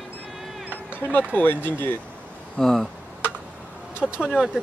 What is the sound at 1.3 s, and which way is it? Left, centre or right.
Speech, left.